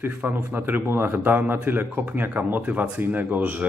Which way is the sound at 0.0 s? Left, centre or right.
Right.